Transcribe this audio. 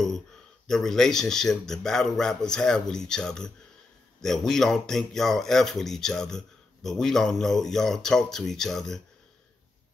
The relationship the battle rappers have with each other, that we don't think y'all F with each other, but we don't know y'all talk to each other.